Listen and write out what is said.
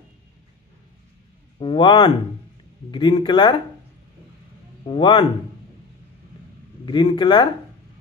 1, green colour 1, green colour.